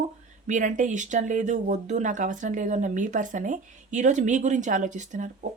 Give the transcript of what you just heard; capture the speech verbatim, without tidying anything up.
మీరంటే ఇష్టం లేదు, వద్దు, నాకు అవసరం లేదు అన్న మీ పర్సనే ఈరోజు మీ గురించి ఆలోచిస్తున్నారు.